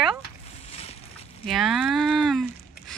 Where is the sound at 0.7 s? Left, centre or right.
Centre.